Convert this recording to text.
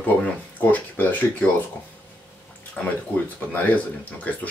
Помню, кошки подошли к киоску, а мы эту курицу поднарезали, ну, конечно,